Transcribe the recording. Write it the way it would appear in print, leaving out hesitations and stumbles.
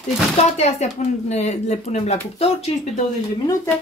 Deci toate astea le punem la cuptor 15-20 de minute.